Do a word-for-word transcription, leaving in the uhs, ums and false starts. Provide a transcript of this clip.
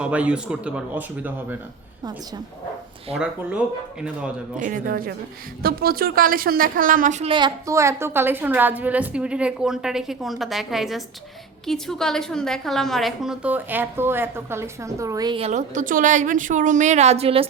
সবাই ইউজ করতে পারবে, অসুবিধা হবে না। আচ্ছা। অর্ডার করলেও এনে দেওয়া যাবে, অসুবিধা নেই। এনে দেওয়া যাবে। তো প্রচুর কালেকশন দেখালাম, আসলে এত এত কালেকশন রাজ জুয়েলার্স লিমিটেডে, কোনটা রেখে কোনটা দেখায়, জাস্ট কিছু কালেকশন দেখালাম, আর এখনও তো এত এত কালেকশন তো রয়ে গেল। তো চলে আসবেন শোরুমে রাজ জুয়েলার্স।